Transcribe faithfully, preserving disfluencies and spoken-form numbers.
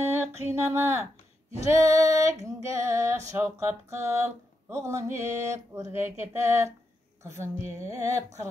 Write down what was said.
Qiynama, yuragingga shafqat qil. O'g'ling yeb o'rga ketar, qizing yeb.